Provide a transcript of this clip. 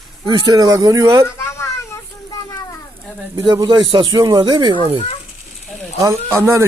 Üç tane vagonu var. Aynasından alalım. Bir de burada istasyon var, değil mi abi? Evet. Anneanne.